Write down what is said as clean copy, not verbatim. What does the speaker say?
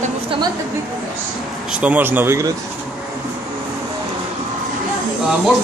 Там автомата выигрыш. Что можно выиграть? Можно.